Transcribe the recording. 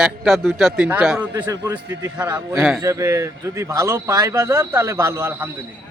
একটা, দুইটা, তিনটা। তারপর দেশের পরিস্থিতি খারাপ, ওই হিসাবে যদি ভালো পাই বাজার তাহলে ভালো, আলহামদুলিল্লাহ।